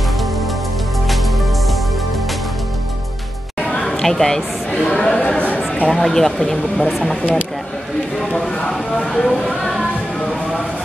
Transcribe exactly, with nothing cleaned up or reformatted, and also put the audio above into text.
Hai guys, sekarang lagi waktunya bukber sama keluarga.